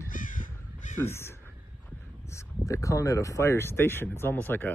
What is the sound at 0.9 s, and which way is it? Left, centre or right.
Speech, centre.